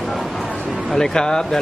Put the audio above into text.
เอาเลยครับ